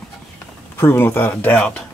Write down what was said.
Proven without a doubt.